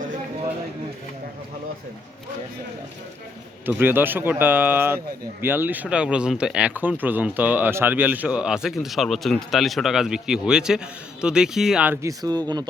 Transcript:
তো প্রিয় দর্শক, ওটা 4200 টাকা পর্যন্ত এখন পর্যন্ত, 4250 আছে, কিন্তু সর্বোচ্চ কিন্তু 4300 টাকা আজ বিক্রি হয়েছে। তো দেখি আর কিছু কোনো।